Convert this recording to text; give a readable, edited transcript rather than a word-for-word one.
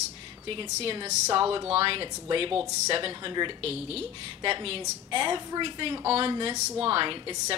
So you can see in this solid line, it's labeled 780. That means everything on this line is